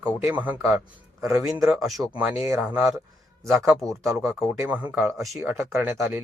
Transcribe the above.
कवठे महांकाळ, रवींद्र अशोक माने, राहणार जाखापूर, तालुका कवठे महांकाळ अशी अटक करण्यात आलेली.